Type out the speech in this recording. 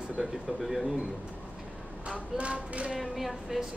Takie w tabeli, a nie inne. Απλά πήρε μία θέση.